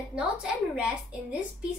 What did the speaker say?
Notes and rest in this piece.